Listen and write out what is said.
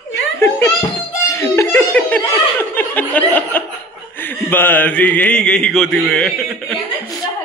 बस ये यही गई गोदी में।